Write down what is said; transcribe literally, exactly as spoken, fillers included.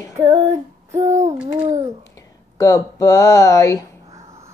Good boy.